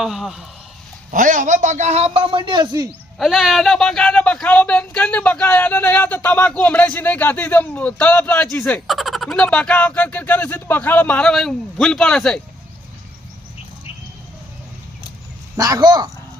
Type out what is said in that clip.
ભાઈ, હવે બકા હાબા મંડી હસી. એટલે એના બકા ને બખાડો બેન કર ને બકા એને નહીં, આ તો તમાકુ હમણાં છે નહીં ખાધી, તેમ તળપ રાચી છે. એમને બકા કર કર કરે છે તો બખાડો મારે ભાઈ ભૂલ પડે છે. નાખો.